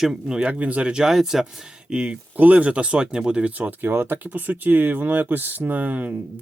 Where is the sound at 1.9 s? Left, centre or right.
Centre.